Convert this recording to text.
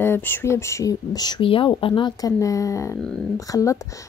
بشوية بشوية وأنا كنخلط.